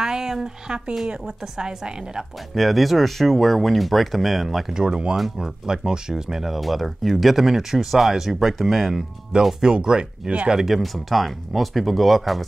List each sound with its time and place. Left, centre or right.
0.0 s a woman's voice: centre
2.5 s speech: centre
4.6 s speech: centre
5.1 s speech: centre
5.7 s a woman's voice: centre
6.4 s speech: centre
9.7 s speech: right
10.6 s speech: centre